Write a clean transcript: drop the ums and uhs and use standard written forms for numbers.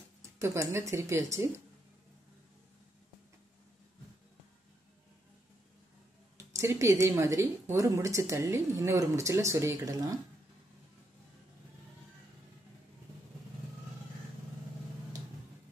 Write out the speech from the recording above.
இப்போ பாருங்கள், திருப்பியாச்சு. திருப்பி இதே மாதிரி ஒரு முடிச்சு தள்ளி இன்னொரு முடிச்சில் சொருகிக்கிடலாம்.